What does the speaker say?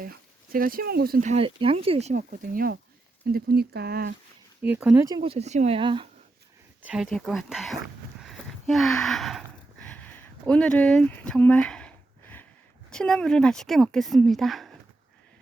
제가 심은 곳은 다 양지에 심었거든요. 근데 보니까 이게 그늘진 곳에서 심어야 잘 될 것 같아요. 야, 오늘은 정말 취나물을 맛있게 먹겠습니다.